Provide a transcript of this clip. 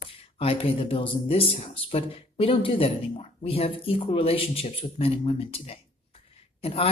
I pay the bills in this house. But we don't do that anymore. We have equal relationships with men and women today. And I